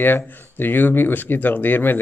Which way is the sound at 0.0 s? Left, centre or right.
Left.